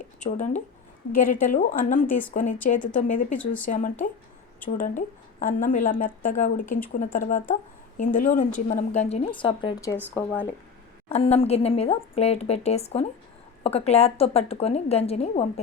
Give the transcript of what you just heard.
చూడండి, గెరిటెలు అన్నం తీసుకొని చేతితో మెదిపి చూసామంటే చూడండి, అన్నం ఇలా మెత్తగా ఉడికించుకున్న తర్వాత ఇందులో నుంచి మనం గంజిని సపరేట్ చేసుకోవాలి. అన్నం గిన్నె మీద ప్లేట్ పెట్టేసుకొని ఒక క్లాత్తో పట్టుకొని గంజిని వంపే.